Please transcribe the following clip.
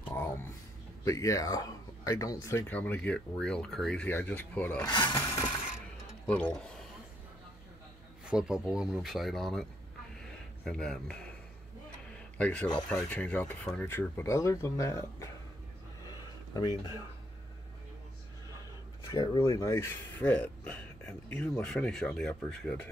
But yeah, I don't think I'm going to get real crazy. I just put a little flip up aluminum sight on it, and then, like I said, I'll probably change out the furniture. But other than that, I mean, it's got really nice fit, and even the finish on the upper is good.